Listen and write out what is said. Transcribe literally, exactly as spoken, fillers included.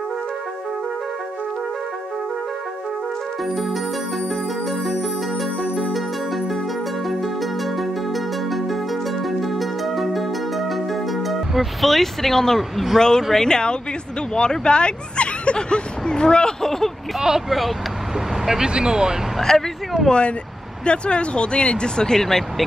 We're fully sitting on the road right now because the water bags broke. All broke. Every single one. Every single one. That's what I was holding and it dislocated my finger.